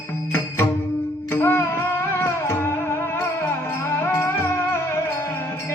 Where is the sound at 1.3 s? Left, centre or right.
Left.